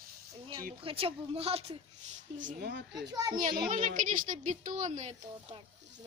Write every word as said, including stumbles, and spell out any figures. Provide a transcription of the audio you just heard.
Не, ну хотя бы маты. Маты. Не, ну можно, конечно, бетон это вот так.